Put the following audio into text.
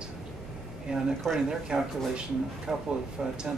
And according to their calculation, a couple of